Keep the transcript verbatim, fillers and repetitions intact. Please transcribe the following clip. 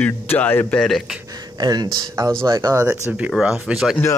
Diabetic. And I was like, oh, that's a bit rough. He's like, no.